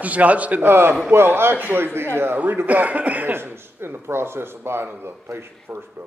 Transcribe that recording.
Scott's sitting there. Well, actually, the redevelopment commission's in the process of buying the Patient First building.